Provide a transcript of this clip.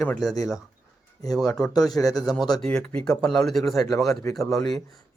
म्हटले जाते तिला. हे बघा, टोटल शेळ्या ते जमवतात. ती एक पिकअप पण लावली तिकडे साईडला. बघा, ती पिकअप लावली.